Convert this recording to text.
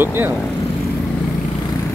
Mulutnya.